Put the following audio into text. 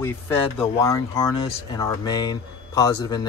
We fed the wiring harness and our main positive and